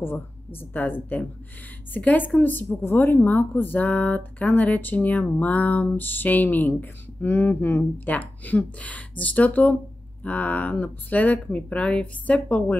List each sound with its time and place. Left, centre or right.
0.0 s a woman's voice: left